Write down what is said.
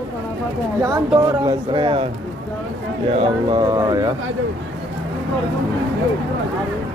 15 real. Ya Allah ya.